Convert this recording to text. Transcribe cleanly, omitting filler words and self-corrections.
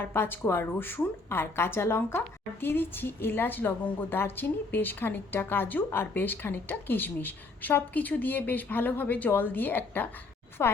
4-5 কোয়া রসুন আর কাঁচা লঙ্কা। আর দিয়ে দিচ্ছি এলাচ, লবঙ্গ, দারচিনি, বেশ খানিকটা কাজু আর বেশ খানিকটা কিশমিশ। সব কিছু দিয়ে বেশ ভালোভাবে জল দিয়ে একটা।